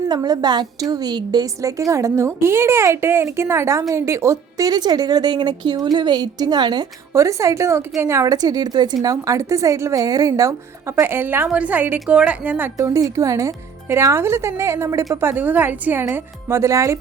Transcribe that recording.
നമ്മൾ back to week ഡേയ്സിലേക്ക് കടന്നു. ഈയിടെയായിട്ട് എനിക്ക് നടാൻ വേണ്ടി ഒത്തിരി ചെടികൾ ഇത് ഇങ്ങനെ ക്യൂവിൽ വെയിറ്റിംഗ് ആണ്. ഒരു സൈഡിൽ നോക്കിക്കഴിഞ്ഞാൽ അവിടെ ചെടി എടുത്ത് വെച്ചിട്ടുണ്ടാവും, അടുത്ത സൈഡിൽ വേറെ ഉണ്ടാവും. അപ്പോൾ എല്ലാം ഒരു സൈഡിൽ കൂടെ ഞാൻ നട്ടുകൊണ്ടിരിക്കുവാണ്. രാവിലെ തന്നെ നമ്മുടെ ഇപ്പോൾ പതിവ് കാഴ്ചയാണ്, മുതലാളി.